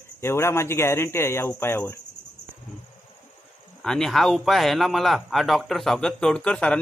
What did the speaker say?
एवढा माझी गॅरंटी आहे या उपायावर. आणि हा उपाय आहे ना, मला हा डॉक्टर स्वागत तोडकर सरांनी.